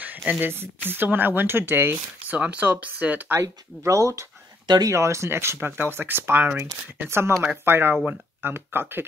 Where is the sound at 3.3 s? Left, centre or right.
Right.